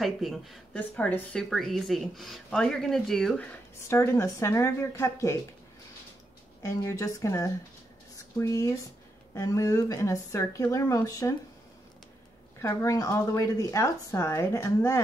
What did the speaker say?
Piping. This part is super easy. All you're gonna do, start in the center of your cupcake, and you're just gonna squeeze and move in a circular motion, covering all the way to the outside, and then